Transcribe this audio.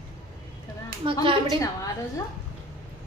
కదా. మా కామెడీ. పంపించినావా ఆ రోజు?